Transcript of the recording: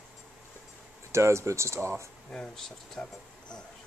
It does, but it's just off. Yeah, I just have to tap it.